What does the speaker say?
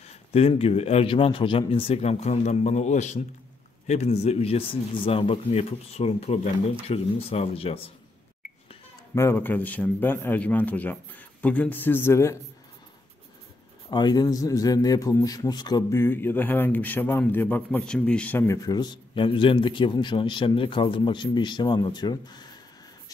Dediğim gibi Ercüment Hocam Instagram kanalından bana ulaşın. Hepinize ücretsiz yıldızname bakımı yapıp sorun problemlerin çözümünü sağlayacağız. Merhaba kardeşlerim, ben Ercüment Hocam. Bugün sizlere ailenizin üzerinde yapılmış muska, büyü ya da herhangi bir şey var mı diye bakmak için bir işlem yapıyoruz. Yani üzerindeki yapılmış olan işlemleri kaldırmak için bir işlemi anlatıyorum.